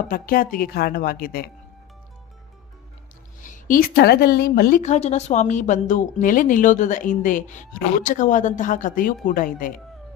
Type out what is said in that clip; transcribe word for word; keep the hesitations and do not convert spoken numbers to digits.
ಪ್ರಖ್ಯಾತಿಗೆ ಕಾರಣವಾಗಿದೆ. ಈ ಸ್ಥಳದಲ್ಲಿ ಮಲ್ಲಿಕಾರ್ಜುನ ಸ್ವಾಮಿ ಬಂದು ನೆಲೆ ನಿಲ್ಲೋದರ ಹಿಂದೆ ರೋಚಕವಾದಂತಹ ಕಥೆಯೂ ಕೂಡ ಇದೆ.